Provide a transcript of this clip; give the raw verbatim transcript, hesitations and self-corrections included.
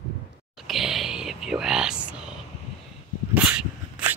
Okay, if you ask so.